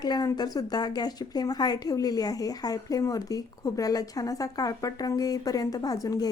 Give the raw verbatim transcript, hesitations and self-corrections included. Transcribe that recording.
टाकल्यानंतर सुद्धा गॅसची फ्लेम हाय ठेवलेली आहे. हाय फ्लेमवरती खोबऱ्याला छान असा काळपट रंग येईपर्यंत भाजून घ्यायचा.